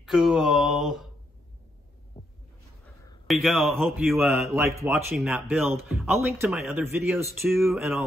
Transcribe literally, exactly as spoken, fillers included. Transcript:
Cool. There you go. Hope you uh, liked watching that build. I'll link to my other videos too, and I'll